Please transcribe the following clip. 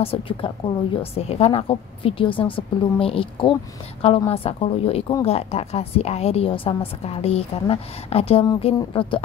Masuk juga kuluyuk sih, kan aku video yang sebelumnya iku kalau masak kuluyuk iku nggak tak kasih air yo sama sekali, karena ada mungkin rada.